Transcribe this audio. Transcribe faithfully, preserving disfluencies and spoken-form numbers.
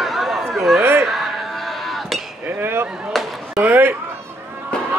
Let's go, eight. Yep. Eight.